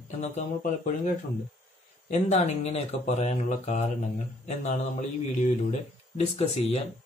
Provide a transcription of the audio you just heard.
എന്നൊക്കെ നമ്മൾ പലപ്പോഴും കേട്ടിട്ടുണ്ട്. എന്താണ് ഇങ്ങനെയൊക്കെ പറയാനുള്ള കാരണങ്ങൾ എന്നാണ് നമ്മൾ ഈ വീഡിയോയിലൂടെ ഡിസ്കസ് ചെയ്യാൻ.